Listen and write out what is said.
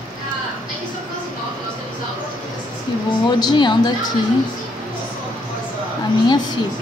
E vou rodeando aqui a minha fita.